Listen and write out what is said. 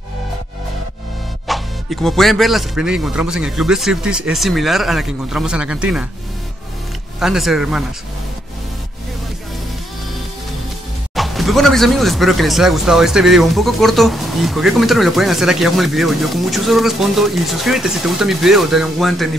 Y como pueden ver, la serpiente que encontramos en el club de striptease es similar a la que encontramos en la cantina. Han de ser hermanas. Y pues bueno, mis amigos, espero que les haya gustado este video un poco corto, y cualquier comentario me lo pueden hacer aquí abajo en el video, yo con mucho gusto lo respondo. Y suscríbete si te gustan mis videos, dale un guante en mi